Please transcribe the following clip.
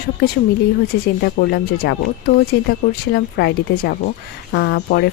সব কিছু মিলিয়ে হচ্ছে চিন্তা করলাম যে যাব। তো চিন্তা করছিলাম ফ্রাইডেতে যাব, পরে।